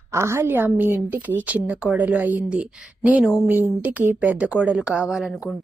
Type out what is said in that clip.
అహల్య మీ ఇంటికి చిన్న కోడలు అయింది. నేను మీ ఇంటికి పెద్ద కోడలు కావాలనుకుంటున్నాను.